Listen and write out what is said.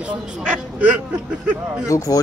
Դուք։